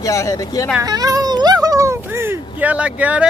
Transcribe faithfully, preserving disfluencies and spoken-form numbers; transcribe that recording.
क्या है देखिए ना, क्या लग गया रे।